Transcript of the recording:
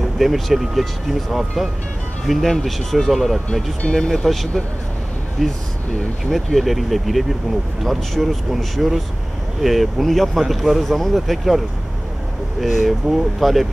Demirçelik geçtiğimiz hafta gündem dışı söz alarak meclis gündemine taşıdı. Biz hükümet üyeleriyle birebir bunu tartışıyoruz, konuşuyoruz. Bunu yapmadıkları zaman da tekrar bu talep.